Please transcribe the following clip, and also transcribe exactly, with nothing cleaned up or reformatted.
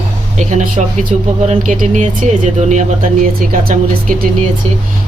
এখানে সব কিছু উপকরণ কেটে নিয়েছি। এই যে ধনিয়া পাতা নিয়েছি, কাঁচামরিচ কেটে নিয়েছি।